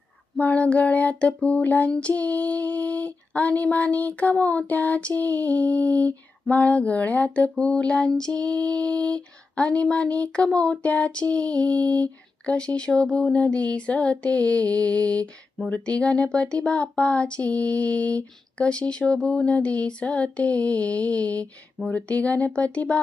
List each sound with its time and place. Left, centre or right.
0.3 s female singing: left
1.4 s speech: centre
1.6 s female singing: left
7.6 s speech: centre
20.0 s female singing: centre